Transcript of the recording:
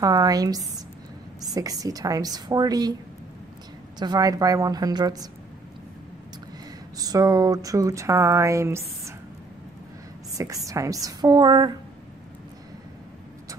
Times 60 times 40, divide by 100. So 2 times 6 times 4,